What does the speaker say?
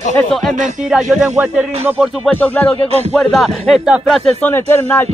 Eso es mentira, yo tengo este ritmo, por supuesto, claro que concuerda. Estas frases son eternas.